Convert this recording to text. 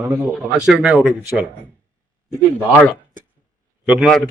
ಆಚರಣೆ ಅವರ ವಿಚಾರ. ಇದು ನಾಳ ಕರ್ನಾಟಕ.